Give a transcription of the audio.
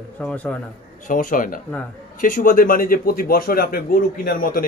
সমস্যা হয় না। সমস্যা হয় না? না। সে সুবাদে মানে যে প্রতি বছরে আপনি গরু কেনার মতন।